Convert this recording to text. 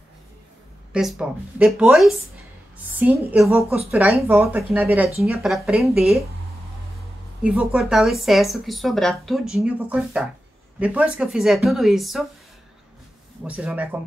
Pesponto. Depois, sim, eu vou costurar em volta aqui na beiradinha pra prender. E vou cortar o excesso que sobrar, tudinho eu vou cortar. Depois que eu fizer tudo isso, vocês vão me acompanhar.